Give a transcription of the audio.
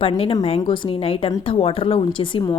పండిన మ్యాంగోస్ని నైట్ అంతా వాటర్లో ఉంచేసి.